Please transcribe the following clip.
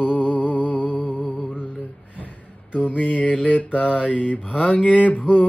তুমি এলে তাই ভাঙে ভুল।